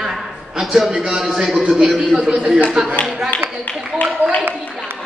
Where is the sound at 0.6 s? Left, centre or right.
Centre.